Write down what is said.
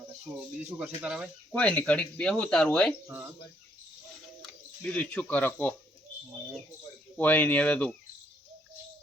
શું બીજું શું કરશે તારા ભાઈ? કોઈ નહીં, ઘડીક બેહું તારું હોય. હા. બીજું શું કરે કો? કોઈ નહીં, હવે તું.